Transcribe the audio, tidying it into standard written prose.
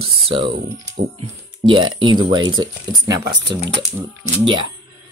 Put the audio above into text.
So, yeah, either way, it's now bastard. Yeah.